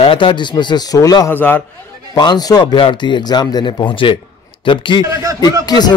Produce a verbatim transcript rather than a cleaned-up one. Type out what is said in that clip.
था, जिसमें से सोलह हजार पाँच सौ अभ्यर्थी एग्जाम देने पहुंचे, जबकि इक्कीस।